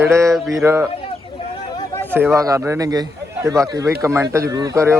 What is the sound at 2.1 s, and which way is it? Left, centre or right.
A man's voice, centre.